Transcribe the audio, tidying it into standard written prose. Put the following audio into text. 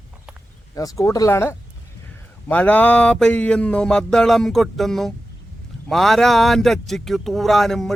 ഞാൻ സ്കൂട്ടറിലാണ്. മഴ പെയ്യുന്നു, മദ്ദളം കൊട്ടുന്നു, മാരാന്റെ ചിക്കു തൂറാനും.